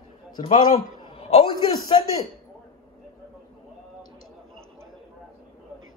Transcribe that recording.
To the bottom. Oh, he's going to send it.